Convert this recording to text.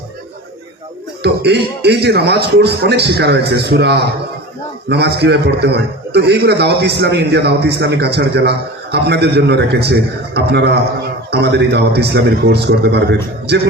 তো এই যে নামাজ কোর্স অনেক শেখা রয়েছে, সূরা, নামাজ কিভাবে পড়তে হয়, তো এইগুলো দাওয়াতে ইসলামী ইন্ডিয়া, দাওয়াতে ইসলামী কাছাড় জেলা আপনাদের জন্য রেখেছে। আপনারা আমাদের এই দাওয়াত ইসলামের কোর্স করতে পারবেন যে।